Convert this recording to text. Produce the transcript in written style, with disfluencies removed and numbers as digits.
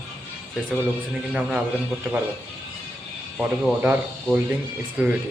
সেই সকল লোকেশনে কিন্তু আপনারা আবেদন করতে পারবেন। পদবি অর্ডার গোল্ডিং এক্সিকিউটিভ।